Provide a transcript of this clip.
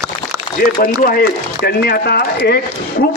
जे बंधू आहेत त्यांनी आता एक खूप.